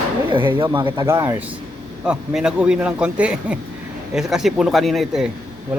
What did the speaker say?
Heyo, heyo mga kitagars. Oh, may nag-uwi na lang konti. Eh, kasi puno kanina ito eh. Wala.